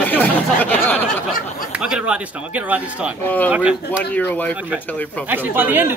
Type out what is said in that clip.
I'll get it right this time. I'll get it right this time. Oh, okay. We're 1 year away from a teleprompter. Actually, by the end of